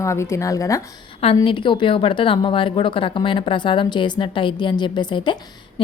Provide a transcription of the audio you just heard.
అవి తినాలి కదా, అన్నిటికీ ఉపయోగపడుతుంది. అమ్మవారికి కూడా ఒక రకమైన ప్రసాదం చేసినట్టు అయిద్ది అని చెప్పేసి అయితే.